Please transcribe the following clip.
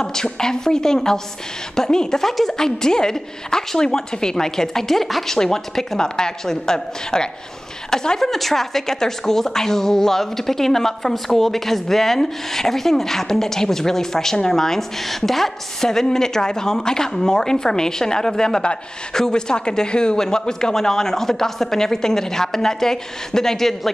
To everything else but me. The fact is, I did actually want to feed my kids. I did actually want to pick them up. Okay. Aside from the traffic at their schools, I loved picking them up from school because then everything that happened that day was really fresh in their minds. That 7-minute drive home, I got more information out of them about who was talking to who and what was going on and all the gossip and everything that had happened that day than I did.